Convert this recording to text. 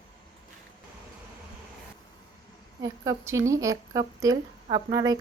1 cup চিনি, 1 cup তেল। আপনারা।